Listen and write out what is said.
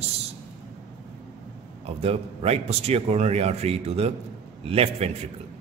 Of the right posterior coronary artery to the left ventricle.